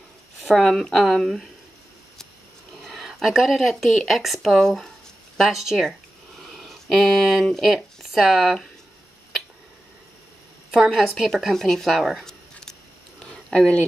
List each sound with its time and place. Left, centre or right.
0.7 s speech: centre
2.8 s speech: centre
5.4 s speech: centre
6.5 s a sound: centre
7.6 s speech: centre
10.7 s speech: centre
12.3 s a sound: centre